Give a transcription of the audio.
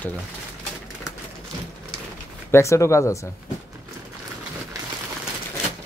টাকা। ব্যাক সাইডেও কাজ আছে।